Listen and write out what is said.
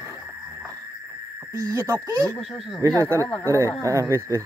Kepiye to ki? Wis wis tarik. Tarik. Heeh, wis wis.